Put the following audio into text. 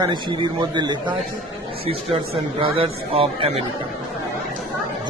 এখানে সিঁড়ির মধ্যে লেখা আছে Sisters and Brothers of America.